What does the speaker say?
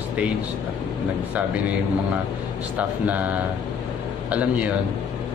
Stage at nagsabi na yung mga staff na alam niyo yun.